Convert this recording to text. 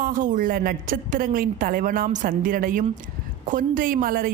உள்ள நட்சத்திரங்களின் தலைவனாம் சந்திரனையும் கொன்றை மலரை.